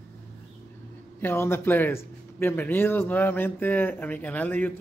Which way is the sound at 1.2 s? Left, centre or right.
Centre.